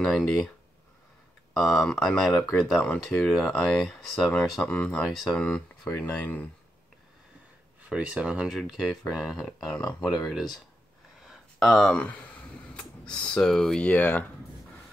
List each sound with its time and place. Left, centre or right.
0.0 s speech: centre
1.6 s speech: centre
4.3 s speech: left
5.9 s speech: left
7.9 s speech: centre
10.2 s speech: centre
11.1 s a sound: centre
12.0 s a sound: centre
13.5 s speech: centre
13.8 s speech: left